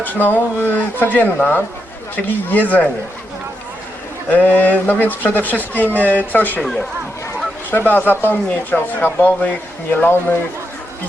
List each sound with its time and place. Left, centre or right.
0.0 s speech: left
4.3 s speech: left
7.7 s speech: left